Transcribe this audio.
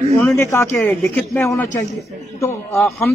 उन्होंने कहा कि लिखित में होना चाहिए, तो हम।